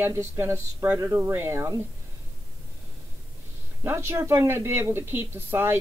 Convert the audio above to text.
I'm just going to spread it around. Not sure if I'm going to be able to keep the sides.